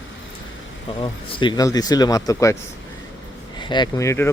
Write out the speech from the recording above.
ও signal দিছিল মাত্র এক মিনিটেরও।